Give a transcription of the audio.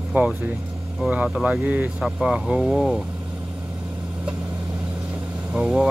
Fauzi. Oh, satu lagi siapa? Howo. Howo.